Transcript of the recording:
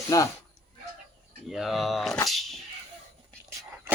Na. Yeah.